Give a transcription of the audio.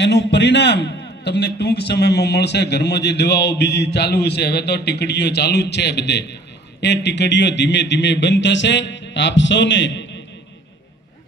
એનું પરિણામ તમને ટૂંક સમયમાં મળશે. ઘરમાં જે દવાઓ બીજી ચાલુ છે, હવે તો ટીકડીઓ ચાલુ જ છે બધે, એ ટીકડીઓ ધીમે ધીમે બંધ થશે. આપ સૌને.